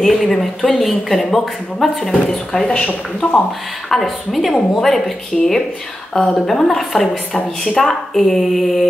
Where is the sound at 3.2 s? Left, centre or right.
Left.